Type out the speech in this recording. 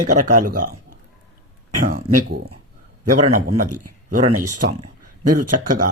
రకాలుగా మీకు వివరణ ఉన్నది, వివరణ ఇస్తాము. మీరు చక్కగా.